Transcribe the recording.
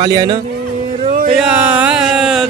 आली है ना।